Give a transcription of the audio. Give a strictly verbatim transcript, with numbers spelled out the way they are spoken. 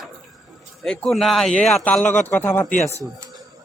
একো নাই, এয়া তাৰ লগত কথা পাতি আছো।